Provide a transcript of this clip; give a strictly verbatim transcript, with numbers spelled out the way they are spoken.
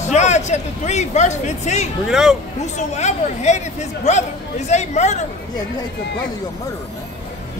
John chapter three, verse fifteen. Bring it out. Whosoever hateth his brother is a murderer. Yeah, if you hate your brother, you're a murderer, man.